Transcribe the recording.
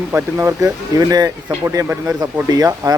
പറ്റുന്നവർക്ക് ഇവനെ സപ്പോർട്ട് ചെയ്യാൻ പറ്റുന്നവർ സപ്പോർട്ട് ചെയ്യുക.